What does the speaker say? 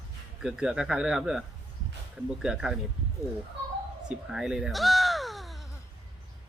เกลือๆคักๆเลยครับเด้อ คันบ่เกลือคักนี่โอ้ สิบหายเลยนะครับ